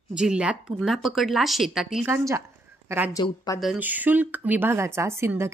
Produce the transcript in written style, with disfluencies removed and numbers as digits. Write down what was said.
जिल्ह्यात पुन्हा पकडला शेतातील गांजा. राज्य उत्पादन शुल्क विभागाचा सिंदखेड.